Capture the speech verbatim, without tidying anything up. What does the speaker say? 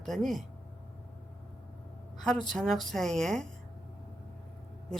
더니 하루 저녁 사이에.